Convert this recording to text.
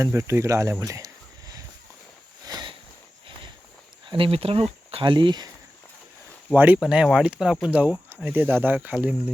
भेटतो इकडं आल्यामुळे. आणि मित्रांनो, खाली वाडी पण आहे, वाडीत पण आपण जाऊ आणि ते दादा खाली.